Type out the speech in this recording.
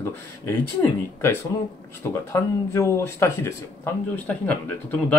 ど、1年に1回その人が誕生した日ですよ。誕生した日なので、とても大